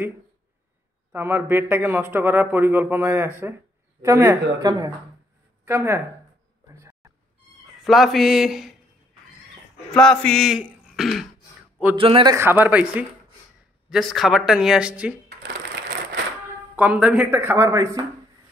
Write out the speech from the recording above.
তো আমার বেডটাকে নষ্ট করার পরিকল্পনায় আছে। Come here, come here, come here. Fluffy, Fluffy. ওর জন্য একটা খাবার পাইছি, জাস্ট খাবারটা নিয়ে আসছি, কম দামি একটা খাবার পাইছি।